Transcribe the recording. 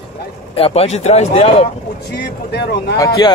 É a parte de trás dela. O tipo de aeronave. Aqui, ó.